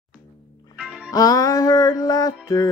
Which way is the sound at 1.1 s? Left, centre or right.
Left.